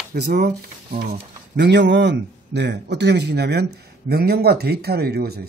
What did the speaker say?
그래서 명령은 네, 어떤 형식이냐면 명령과 데이터로 이루어져.